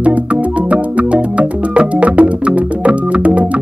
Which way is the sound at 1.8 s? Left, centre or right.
Right.